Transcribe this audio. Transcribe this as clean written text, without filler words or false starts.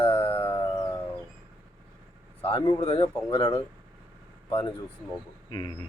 സ്വാമി ഇവിടെ കഴിഞ്ഞാൽ പൊങ്കലാണ് 15 ദിവസം നോമ്പ്.